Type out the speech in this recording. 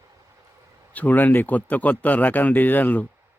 చూడండి, కొత్త కొత్త రకం డిజైన్లు.